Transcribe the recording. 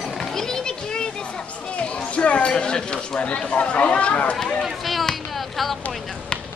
You need to carry this upstairs. Citrus ready to go now. I'm sailing California.